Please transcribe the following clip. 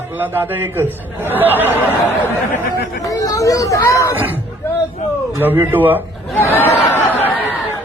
आपला दादा एकच. Love you to.